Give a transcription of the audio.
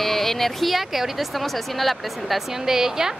Energía, que ahorita estamos haciendo la presentación de ella.